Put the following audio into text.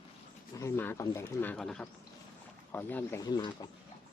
ให้หมาก่อนแบ่งให้หมาก่อนนะครับ ขออนุญาตแบ่งให้หมาก่อน